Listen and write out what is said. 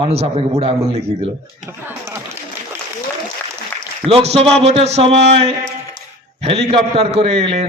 মানুষ আপনাকে বুড়া আঙুল দেখিয়ে দিল। লোকসভা ভোটের সময় হেলিকপ্টার করে এলেন।